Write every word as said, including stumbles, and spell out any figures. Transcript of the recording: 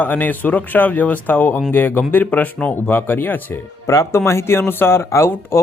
અને સુરક્ષા વ્યવસ્થાઓ અંગે ગંભીર પ્રશ્નો ઊભા કર્યા છે. પ્રાપ્ત માહિતી અનુસાર, આઉટ.